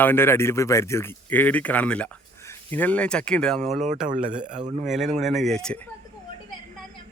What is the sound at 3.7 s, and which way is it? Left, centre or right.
Speech, right.